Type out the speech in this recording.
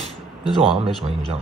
那时候好像没什么印象。